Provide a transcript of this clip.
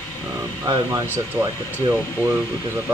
I had mine set to like a teal blue because I thought